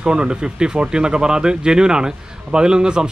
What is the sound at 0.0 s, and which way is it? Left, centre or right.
Speech, centre.